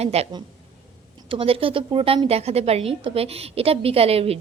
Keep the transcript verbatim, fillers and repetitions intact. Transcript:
দেখো, তোমাদেরকে হয়তো পুরোটা আমি দেখাতে পারিনি, তবে এটা বিকালের ভিডিও।